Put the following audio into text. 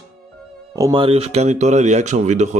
Ο Μάριος κάνει τώρα reaction βίντεο.